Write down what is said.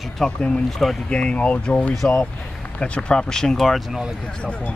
You're tucked in when you start the game, all the jewelry's off, got your proper shin guards and all that good stuff on.